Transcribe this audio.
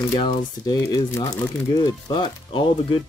And gals, today is not looking good, but all the good